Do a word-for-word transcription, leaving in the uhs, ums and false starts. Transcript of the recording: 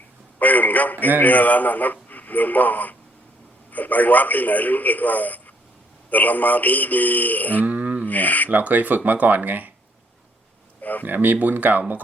ปลื้มครับ เออ เรื่องนั้นนะโยมพ่อไปวัดที่ไหนรู้สึกว่าจะสมาธิดี อืมเนี่ย เราเคยฝึกมาก่อนไง ครับ เนี่ยมีบุญเก่ามา